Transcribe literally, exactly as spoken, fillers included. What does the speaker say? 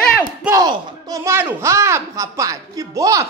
Eu, porra! Tomar no rabo, rapaz! Que bosta!